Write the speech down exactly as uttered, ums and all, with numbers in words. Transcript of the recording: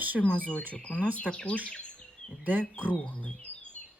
Перший мазочок у нас також йде круглий.